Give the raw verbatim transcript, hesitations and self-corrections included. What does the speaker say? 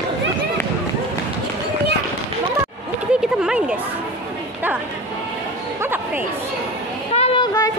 Mantap. Ini kita kita main guys. Dah. Mantap guys. Halo guys.